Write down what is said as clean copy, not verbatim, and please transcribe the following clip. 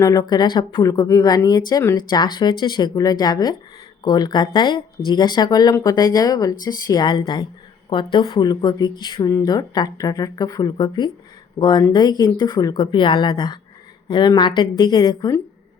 লোকেরা সব ফুলকপি বানিয়েছে, মানে চাষ হয়েছে, সেগুলো যাবে কলকাতায়। জিজ্ঞাসা করলাম কোথায় যাবে, বলছে শিয়ালদায়। কত ফুলকপি, কি সুন্দর টাটকা টাটকা ফুলকপি, গন্ধই কিন্তু ফুলকপি আলাদা। এবার মাঠের দিকে দেখুন।